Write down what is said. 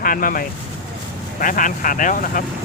พานมาใหม่ สายพานขาดแล้วนะครับ